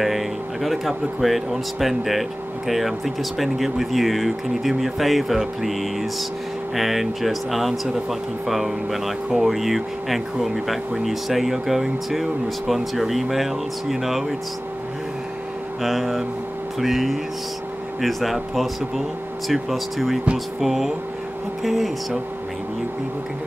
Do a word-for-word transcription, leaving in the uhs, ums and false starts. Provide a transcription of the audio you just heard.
I got a couple of quid, I want to spend it. Okay, I'm thinking of spending it with you. Can you do me a favor, please? And just answer the fucking phone when I call you and call me back when you say you're going to and respond to your emails, you know, it's... Um, please? Is that possible? two plus two equals four? Okay, so maybe you people can just